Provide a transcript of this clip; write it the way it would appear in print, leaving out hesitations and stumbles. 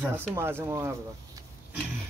Asuma asuma.